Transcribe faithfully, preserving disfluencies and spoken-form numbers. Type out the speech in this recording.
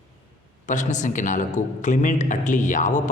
ಪ್ರಶ್ನೆ ಸಂಖ್ಯೆ ನಾಲ್ಕು, ಕ್ಲಿಮೆಂಟ್ ಅಟ್ಲಿ ಯಾವ.